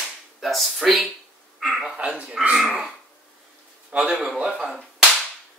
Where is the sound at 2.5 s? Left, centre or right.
Centre.